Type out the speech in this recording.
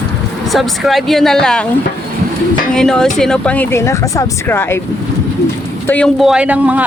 Subscribe nyo na lang. Sino pang hindi nakasubscribe. Ito yung buhay ng mga